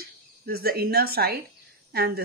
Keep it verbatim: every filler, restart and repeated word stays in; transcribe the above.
This is the inner side and this.